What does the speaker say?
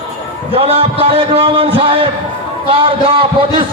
জনাব তারেক রহমান সাহেব তার দেওয়া।